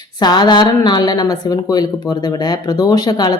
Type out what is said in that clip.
சாதாரண நாளில் நம்ம சிவன் கோயிலுக்கு போகிறத விட பிரதோஷ கால.